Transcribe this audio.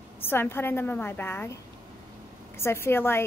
So I'm putting them in my bag because I feel like